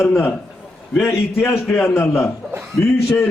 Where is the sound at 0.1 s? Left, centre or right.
Left.